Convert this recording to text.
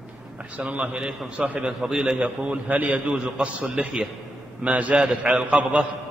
أحسن الله إليكم. صاحب الفضيلة يقول: هل يجوز قص اللحية ما زادت على القبضة؟